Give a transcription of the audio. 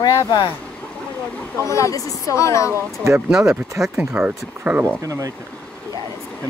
Forever. Oh my god, this is so horrible to watch. They're protecting her. It's incredible. It's going to make it. Yeah, it is.